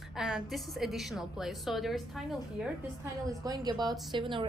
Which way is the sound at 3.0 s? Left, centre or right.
Centre.